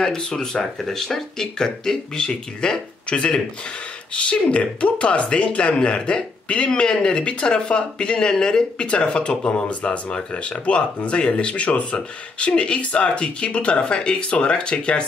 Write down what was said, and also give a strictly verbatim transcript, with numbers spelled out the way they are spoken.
Bir sorusu arkadaşlar. Dikkatli bir şekilde çözelim. Şimdi bu tarz denklemlerde bilinmeyenleri bir tarafa, bilinenleri bir tarafa toplamamız lazım arkadaşlar. Bu aklınıza yerleşmiş olsun. Şimdi x artı iki bu tarafa eksi olarak çekersek.